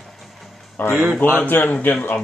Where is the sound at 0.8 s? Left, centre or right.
Left.